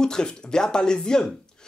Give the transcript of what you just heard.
Zutrifft, verbalisieren.